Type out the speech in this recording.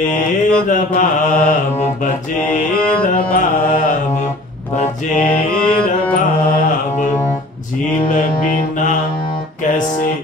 रबाब बजे रबाब बजे रबाब, झील बिना कैसे।